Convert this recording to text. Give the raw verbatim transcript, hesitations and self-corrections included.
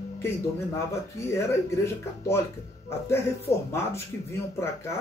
Quem dominava aqui era a Igreja Católica. Até reformados que vinham para cá.